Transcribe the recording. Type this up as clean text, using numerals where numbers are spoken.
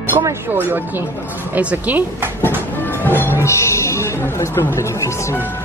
Como é shoyu aqui? É isso aqui? Ixi, não faz pergunta difícil.